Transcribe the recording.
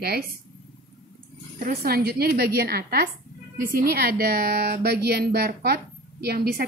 Guys. Terus selanjutnya di bagian atas, di sini ada bagian barcode yang bisa